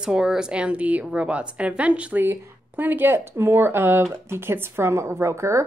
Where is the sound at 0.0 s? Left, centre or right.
Centre.